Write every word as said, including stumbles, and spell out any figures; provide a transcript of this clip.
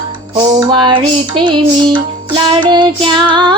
ओवाळीते मी लाडक्या.